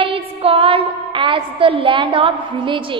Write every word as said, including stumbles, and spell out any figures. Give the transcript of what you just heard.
Is called as the land of villages.